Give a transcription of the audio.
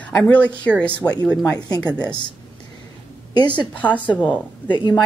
I'm really curious what you might think of this. Is it possible that you might